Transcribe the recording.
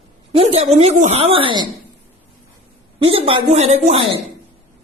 เงินแกบ่มีกูหามาให้ มีจักบาทกูให้ได้กูให้